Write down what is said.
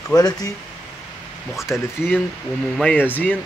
Quality مختلفين ومميزين.